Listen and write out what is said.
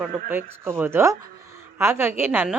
ಉಪಯೋಗಿಸ್ಕೋಬೋದು. ಹಾಗಾಗಿ ನಾನು.